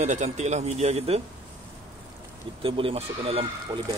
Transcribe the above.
Dah cantik lah media kita. Kita boleh masukkan dalam polybag.